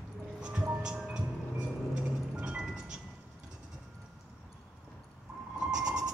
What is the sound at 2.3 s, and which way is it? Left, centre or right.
Music, centre.